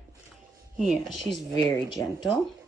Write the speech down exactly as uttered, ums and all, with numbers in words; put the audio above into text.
Yeah, she's very gentle.